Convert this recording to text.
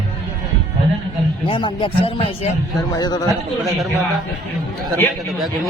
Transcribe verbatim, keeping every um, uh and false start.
ભજન કરશું. મહેમાન બે શરમાય છે. શર્મા એ તો બધા શર્મા હતા, શર્મા તો ભેગું.